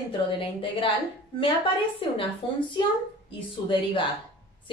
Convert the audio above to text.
Dentro de la integral me aparece una función y su derivada.